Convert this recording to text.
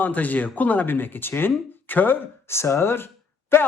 Avantajı kullanabilmek için kör, sağır ve